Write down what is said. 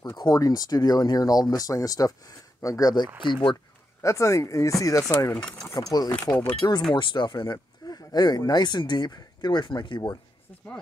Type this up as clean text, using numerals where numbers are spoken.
Recording studio in here and all the miscellaneous stuff. I'm gonna grab that keyboard. That's not even, you see, that's not even completely full, but there was more stuff in it. Anyway, nice and deep. Get away from my keyboard.